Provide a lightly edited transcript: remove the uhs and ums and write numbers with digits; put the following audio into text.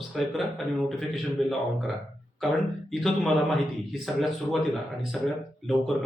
Subscribe करा आणि notification बेलला on करा, कारण इथं तुम्हाला माहिती ही सगळ्यात सुरुवातीला आणि सगळ्यात लवकर.